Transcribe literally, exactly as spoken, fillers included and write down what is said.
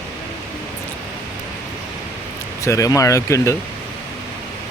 ചെറിയ മഴയൊക്കെ ഉണ്ട്.